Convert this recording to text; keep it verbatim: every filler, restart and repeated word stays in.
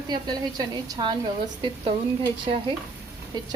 आपल्याला हे चणे छान व्यवस्थित तळून घ्यायचे आहे. हे.